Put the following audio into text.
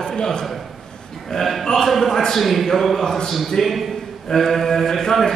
إلى اخره. آخر بضعة سنين، قبل آخر سنتين، كان.